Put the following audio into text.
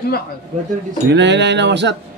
Hina, hina, hina, wasat.